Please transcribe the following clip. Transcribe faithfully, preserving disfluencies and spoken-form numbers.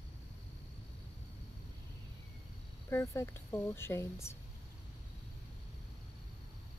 Perfect full shades.